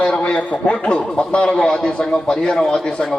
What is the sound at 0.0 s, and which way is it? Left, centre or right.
A man's voice, centre.